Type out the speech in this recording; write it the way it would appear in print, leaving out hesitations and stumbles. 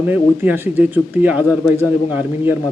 ঐতিহাসিক যে চুক্তি আজারবাইজান এবং আর্মেনিয়ার।